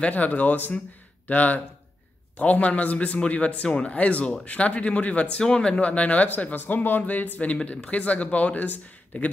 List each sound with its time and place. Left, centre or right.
0.0 s speech: left